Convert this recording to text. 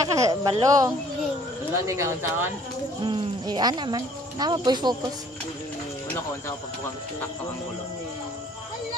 Balo. Wala di ka unsaon? Ana man. Nama po'y focus. Wala ko unsa pagkuha sakto ang gulo.